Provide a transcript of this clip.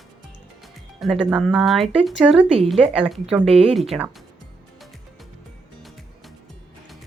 എന്നിട്ട് നന്നായിട്ട് ചെറുതീയിൽ ഇളക്കിക്കൊണ്ടേയിരിക്കണം.